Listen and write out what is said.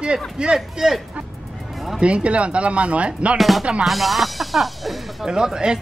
¿Quién? ¿Quién? ¿Quién? Tienen que levantar la mano, ¿eh? No, no, la otra mano. El otro.